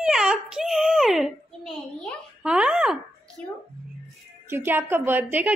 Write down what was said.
ये आपकी है। ये मेरी है? हाँ। क्यों? क्योंकि आपका बर्थडे का।